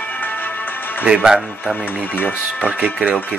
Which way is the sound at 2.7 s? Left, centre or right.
Right.